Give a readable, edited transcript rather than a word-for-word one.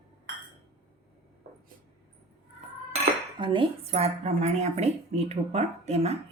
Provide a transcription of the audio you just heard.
અને સ્વાદ પ્રમાણે આપણે મીઠું પણ તેમાં.